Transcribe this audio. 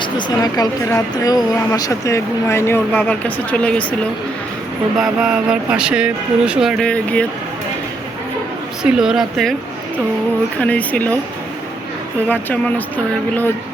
আসতেছে না। কালকে রাতেও ও আমার সাথে ঘুমায়নি, ওর বাবার কাছে চলে গেছিলো। ওর বাবা আবার পাশে পুরুষ ওয়ার্ডে গিয়ে ছিল রাতে, তো ওইখানেই ছিল। তো বাচ্চা মানুষ তো এগুলো।